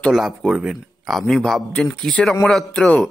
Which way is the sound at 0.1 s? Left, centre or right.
Centre.